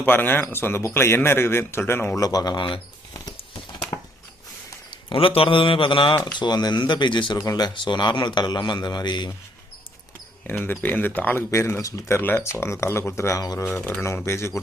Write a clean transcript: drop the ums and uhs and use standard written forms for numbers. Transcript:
பாருங்கள். ஸோ அந்த புக்கில் என்ன இருக்குதுன்னு சொல்லிட்டு நம்ம உள்ளே பார்க்கலாம் வாங்க. உள்ளே திறந்ததுமே பார்த்தோன்னா, ஸோ அந்த எந்த பேஜஸ் இருக்கும்ல, ஸோ நார்மல் தாள் இல்லாமல் அந்த மாதிரி இந்த தாளுக்கு பேர் என்னன்னு சொல்லிட்டு தெரில. ஸோ அந்த தாளில் கொடுத்துருக்காங்க. ஒரு 2-3 பேஜ்.